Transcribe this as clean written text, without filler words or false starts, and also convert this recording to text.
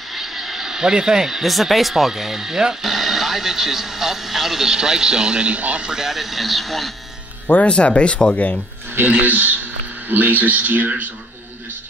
What do you think? This is a baseball game. Yep. 5 inches up out of the strike zone, and he offered at it and swung. Where is that baseball game? In his latest years or oldest.